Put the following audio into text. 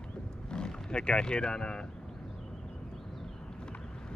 That guy hit on a.